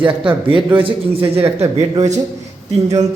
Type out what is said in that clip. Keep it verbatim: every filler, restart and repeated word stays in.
একটা বেড রয়েছে, কিং সাইজের একটা বেড রয়েছে, তিনজন।